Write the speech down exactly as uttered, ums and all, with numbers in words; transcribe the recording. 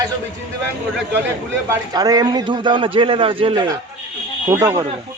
আরে এমনি ধূপ দাও না, জেলে দাও, জেলে ফুটো করবে।